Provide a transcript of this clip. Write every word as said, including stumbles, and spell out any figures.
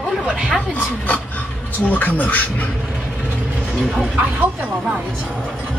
I wonder what happened to him. It's all a commotion. Oh, I hope they're all right.